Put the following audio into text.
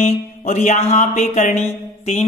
और यहाँ पे करणी 3।